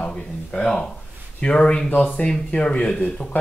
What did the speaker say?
나오게 되니까요. During the same period.